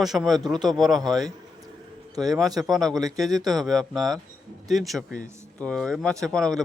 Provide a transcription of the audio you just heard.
সময়ে দ্রুত বড় হয়। তো এই মাছের পোনাগুলি কেজিতে হবে আপনার 300 পিস। তো এই মাছের পোনাগুলি।